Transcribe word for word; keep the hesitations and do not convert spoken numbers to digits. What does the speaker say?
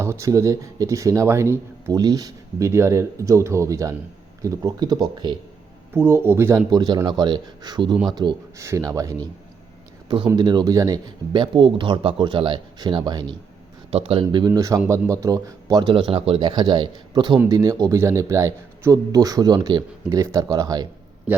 হচ্ছিল যে এটি সেনাবাহিনী, পুলিশ, বিডিআরের যৌথ অভিযান, কিন্তু প্রকৃতপক্ষে পুরো অভিযান পরিচালনা করে শুধুমাত্র সেনাবাহিনী। প্রথম দিনের অভিযানে ব্যাপক ধরপাকড় চালায় সেনাবাহিনী। তৎকালীন বিভিন্ন সংবাদপত্র পর্যালোচনা করে দেখা যায়, প্রথম দিনে অভিযানে প্রায় চোদ্দোশো জনকে গ্রেফতার করা হয়।